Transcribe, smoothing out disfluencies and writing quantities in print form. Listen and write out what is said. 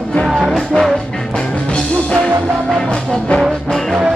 You say you love me, but you're going.